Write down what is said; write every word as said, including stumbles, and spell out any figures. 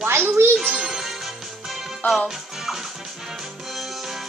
Waluigi. Oh.